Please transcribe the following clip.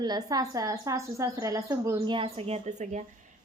सासू सासऱ्याला सांभाळून घ्या, असं घ्या, तसं घ्या.